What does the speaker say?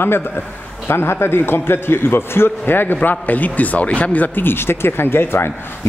Dann hat er den komplett hier überführt, hergebracht. Er liebt dieses Auto. Ich habe ihm gesagt, Digi, steck hier kein Geld rein.